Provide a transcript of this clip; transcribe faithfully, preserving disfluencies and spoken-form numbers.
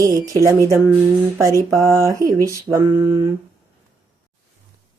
ಖಿಲಮಿದಂ ಪರಿಪಾಹಿ ವಿಶ್ವಂ.